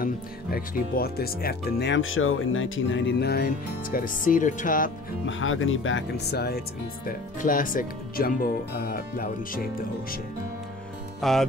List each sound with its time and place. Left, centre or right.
0.0 s speech: left
5.2 s speech: left
11.1 s speech: centre